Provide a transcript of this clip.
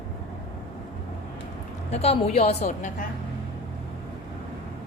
แล้วก็หมูยอสดนะคะ